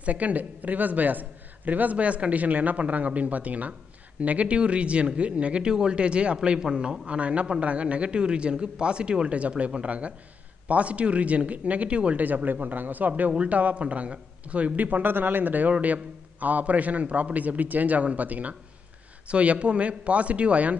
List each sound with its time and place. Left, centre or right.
0.0 s a man's voice: right